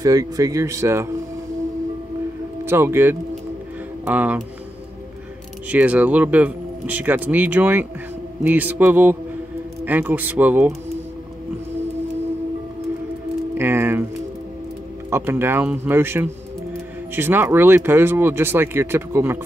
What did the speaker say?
figure, so it's all good. She has a little bit of, she got knee joint, knee swivel, ankle swivel, and up and down motion. She's not really posable, just like your typical